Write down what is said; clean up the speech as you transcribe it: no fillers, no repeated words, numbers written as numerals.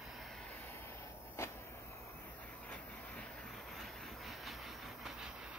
(no speech)